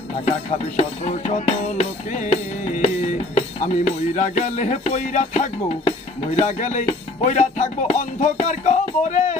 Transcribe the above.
টাকা খাবে শত শত লোকে। আমি মইরা গেলে পইরা থাকবো, মইরা গেলে পইরা থাকবো অন্ধকার কবরে।